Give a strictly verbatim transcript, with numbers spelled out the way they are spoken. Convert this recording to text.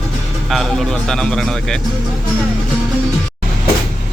ആളുകളോട് വർത്തമാനം പറയണതൊക്കെ.